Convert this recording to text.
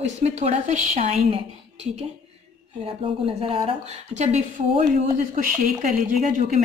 इसमें थोड़ा सा शाइन है, ठीक है, अगर आप लोगों को नज़र आ रहा हो। अच्छा, बिफोर यूज़ इसको शेक कर लीजिएगा, जो कि।